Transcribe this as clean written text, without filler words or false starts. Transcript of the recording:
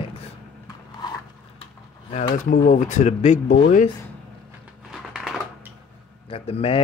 Now let's move over to the big boys. Got the